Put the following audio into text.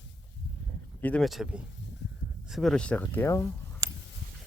믿음의 채비 스베로 시작할게요.